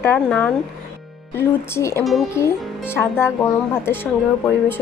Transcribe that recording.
নান, লুচি, এমনকি সাদা গরম ভাতের সঙ্গেও পরিবেশন।